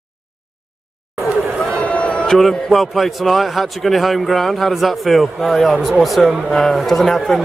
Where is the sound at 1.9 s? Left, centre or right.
Left.